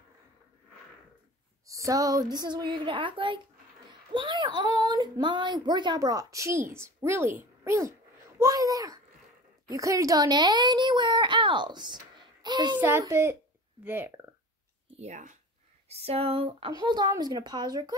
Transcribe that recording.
So, this is what you're gonna act like? Why on my workout bra? Cheese. Really? Really? Why there? You could have done anywhere else. Except it there. Yeah. So, hold on. I'm just gonna pause real quick.